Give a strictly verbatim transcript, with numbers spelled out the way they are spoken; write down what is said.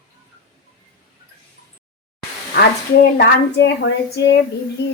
আজকে লাঞ্চে হয়েছে বিবলি।